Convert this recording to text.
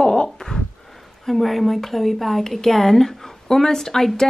Top, I'm wearing my Chloé bag again. Almost identical.